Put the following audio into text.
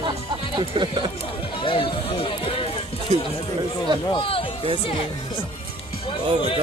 That is sick. That thing's going up. That's hilarious. Oh my god.